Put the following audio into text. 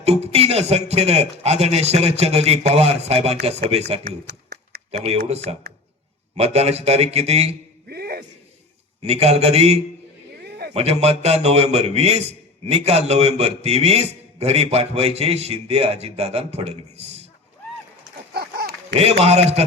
दुपटीनं संख्येनं आदरणीय शरदचंद्रजी पवार साहेबांच्या सभेसाठी होती. त्यामुळे एवढंच सांगतो, मतदानाची तारीख किती? निकाल कधी? म्हणजे मतदान नोव्हेंबर 20, निकाल नोव्हेंबर 23. घरी पाठवायचे शिंदे, अजितदादा, फडणवीस. हे महाराष्ट्रात.